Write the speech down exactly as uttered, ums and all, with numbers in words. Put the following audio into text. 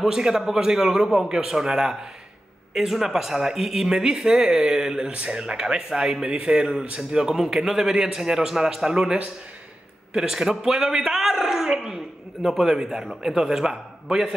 Música tampoco os digo el grupo, aunque os sonará. Es una pasada. Y, y me dice el, el, la cabeza y me dice el sentido común que no debería enseñaros nada hasta el lunes, pero es que no puedo evitarlo. No puedo evitarlo. Entonces va, voy a hacer